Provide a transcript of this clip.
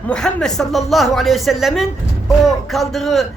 Muhammed sallallahu aleyhi ve sellemin o kaldığı.